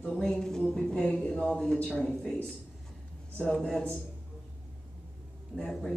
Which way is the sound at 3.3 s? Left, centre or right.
Centre.